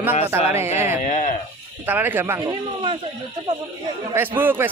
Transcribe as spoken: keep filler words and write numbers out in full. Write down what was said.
Gampang totalannya ya. Ya. Totalannya gampang kok. Ini mau masuk YouTube apa? Facebook, Facebook.